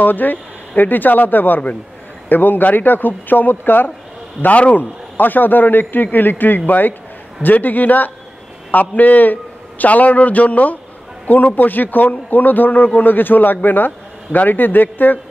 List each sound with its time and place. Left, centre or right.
0.0 s a man's voice: left